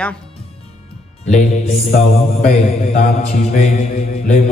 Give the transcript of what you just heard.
Lên 6 7 8 9 V lên.